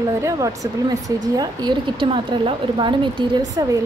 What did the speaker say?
വാട്സപ്പിൽ മെസ്സേജ് ചെയ്യുക. ഈ ഒരു കിറ്റ് മാത്രമല്ല, ഒരുപാട് മെറ്റീരിയൽസ് അവൈലബിൾ.